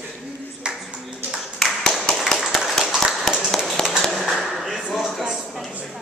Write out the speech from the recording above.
Կողքս։